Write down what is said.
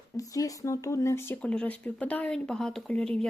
Звісно, тут не всі кольори співпадають, багато кольорів я